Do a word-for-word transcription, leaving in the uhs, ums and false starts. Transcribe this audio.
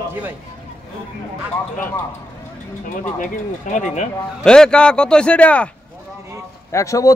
এ কা কত হয়েছে এটা? একশো।